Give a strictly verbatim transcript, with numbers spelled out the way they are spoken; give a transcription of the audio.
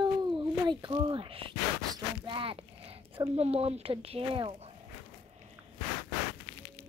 Oh my gosh, that's so bad. Send the mom to jail.